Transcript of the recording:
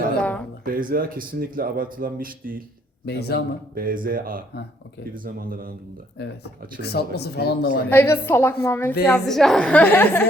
Da. BZA kesinlikle abartılan bir iş değil. Beyza mı? BZA. Ha, okey. Bir zamanlar Anadolu'da. Evet. Kısaltması Açılım olarak. falan da var yani. Hayır, bir de salak muamelesi yaptı şu an. BZ.